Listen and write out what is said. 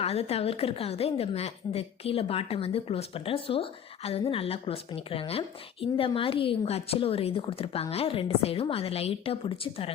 அதை தவிர்க்கிறதுக்காக தான் இந்த கீழே பாட்டம் வந்து க்ளோஸ் பண்ணுறேன். ஸோ அது வந்து நல்லா க்ளோஸ் பண்ணிக்கிறாங்க. இந்த மாதிரி உங்கள் அச்சில் ஒரு இது கொடுத்துருப்பாங்க ரெண்டு சைடும், அதை லைட்டாக பிடிச்சி.